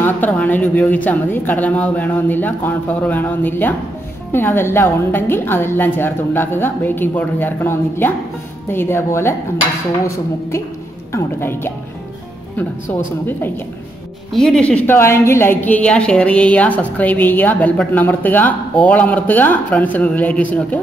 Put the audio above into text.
മാത്രമാണേലും ഉപയോഗിച്ചാൽ മതി. കടലമാവ് വേണമെന്നില്ല, കോൺഫ്ലവർ വേണമെന്നില്ല. ഇനി അതെല്ലാം ഉണ്ടെങ്കിൽ അതെല്ലാം ചേർത്ത് ഉണ്ടാക്കുക. Baking powder ചേർക്കണമെന്നില്ല. ഇതേപോലെ നമുക്ക് സോസ് മുക്കി അങ്ങോട്ട് കഴിക്കാം. ഉണ്ടോ? സോസ് മുക്കി കഴിക്കാം. ഈ ഡിഷ് ഇഷ്ടമായെങ്കിൽ ലൈക്ക് ചെയ്യുക, ഷെയർ ചെയ്യുക, സബ്സ്ക്രൈബ് ചെയ്യുക, ബെൽ ബട്ടൺ അമർത്തുക, ഓൾ അമർത്തുക, ഫ്രണ്ട്സിനും റിലേറ്റീവ്സിനൊക്കെ.